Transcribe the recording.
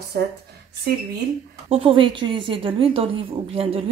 C'est l'huile. Vous pouvez utiliser de l'huile d'olive ou bien de l'huile.